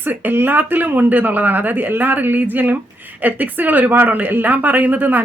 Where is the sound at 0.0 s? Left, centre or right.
Right.